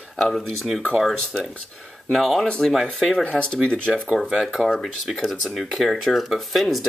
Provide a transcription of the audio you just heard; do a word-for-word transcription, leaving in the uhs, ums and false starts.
Out of these new Cars things. Now, honestly, my favorite has to be the Jeff Gorvette car, just because it's a new character, but Finn's